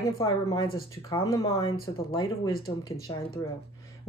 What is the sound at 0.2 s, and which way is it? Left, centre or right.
Speech, centre.